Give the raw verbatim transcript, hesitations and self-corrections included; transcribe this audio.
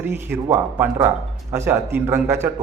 हिरवा, पांढरा अशा तीन रंगाच्या.